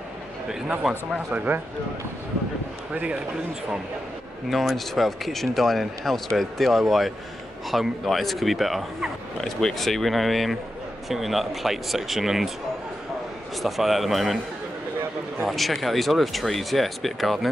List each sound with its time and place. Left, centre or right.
0.5 s a man's voice: centre
1.3 s speech: right
2.9 s a man's voice: right
4.5 s speech: centre
9.4 s speech: centre
13.6 s speech: centre
15.4 s speech: centre